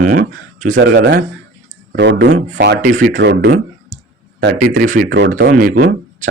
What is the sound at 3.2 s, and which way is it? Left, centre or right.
Speech, right.